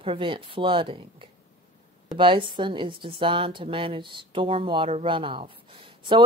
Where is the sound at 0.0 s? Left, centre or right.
Right.